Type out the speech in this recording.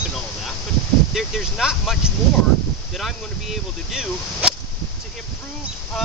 And all that, but there's not much more that I'm going to be able to do to improve.